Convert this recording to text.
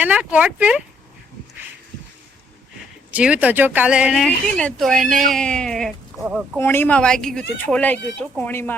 એના કોટ પહેર. જીવ તો જો કાલે એને ને તો એને કોણીમાં વાગી ગયું હતું, છોલાઈ ગયું હતું કોણીમાં.